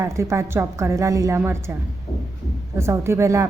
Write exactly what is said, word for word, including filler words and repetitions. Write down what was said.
ચારથી પાંચ ચોપ કરેલા લીલા મરચાં. તો સૌથી પહેલાં.